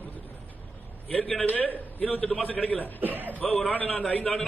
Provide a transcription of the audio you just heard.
ஏற்கனவே 28 மாசம் கிடைக்கல. ஒரு ஆண்டு நான் அந்த 5 ஆண்டு.